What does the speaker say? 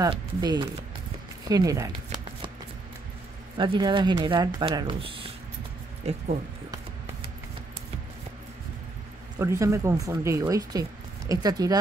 De general. Una tirada general para los Escorpio. Ahorita me confundí, ¿oíste? Esta tirada.